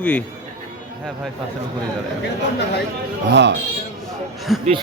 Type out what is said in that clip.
কি? হ্যাঁ ভাই, 5-এর উপরে যাবে। হ্যাঁ। 20।